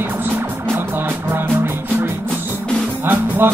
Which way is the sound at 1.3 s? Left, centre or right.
Right.